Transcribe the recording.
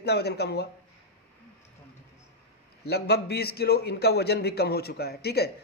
कितना वजन कम हुआ? लगभग 20 किलो इनका वजन भी कम हो चुका है, ठीक है।